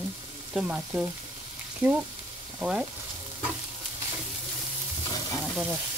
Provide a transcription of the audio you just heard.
Tomato cube. All right, I'm gonna